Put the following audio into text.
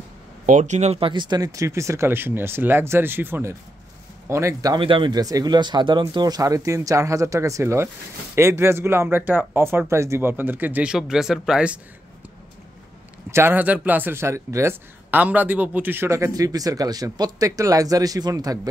Original Pakistani three পিসের collection নিয়ে আসছি, লাক্সারি শিফনের অনেক দামি দামি ড্রেস। এগুলো সাধারণত 3,500-4,000 টাকা সেল হয়। এই ড্রেসগুলো আমরা একটা অফার প্রাইস দিব আপনাদেরকে। যেসব ড্রেসের প্রাইস 4,000 প্লাসের ড্রেস আমরা দিব 2,500 টাকা থ্রি পিসের কালেকশন। প্রত্যেকটা লাক্সারি শিফন থাকবে।